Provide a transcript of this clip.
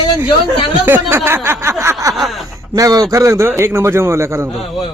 जेवण चांगलंच बनवलं. नाही भाऊ, खरं सांगतो, एक नंबर जेवण बनवलं, खरं सांगतो.